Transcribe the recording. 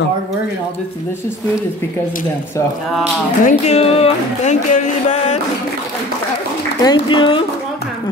Hard work and all this delicious food is because of them. So Thank you. Thank you, Elizabeth. Thank you.